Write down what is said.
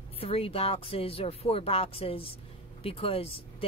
3 boxes or 4 boxes because